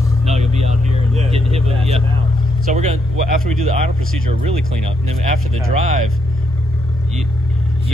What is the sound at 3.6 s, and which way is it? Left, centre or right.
Speech, right.